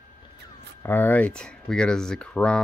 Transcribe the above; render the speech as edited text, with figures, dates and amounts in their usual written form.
All right, we got a Zekrom